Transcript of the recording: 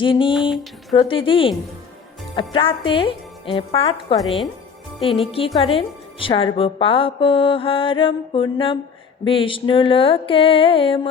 যিনি প্রতিদিন প্রাতে পাঠ করেন তিনি কি করেন? সর্বপাপহরম পুণ্যম বিষ্ণুলোকে।